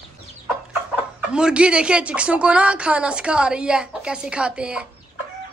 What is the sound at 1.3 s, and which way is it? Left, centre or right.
A woman's voice, centre.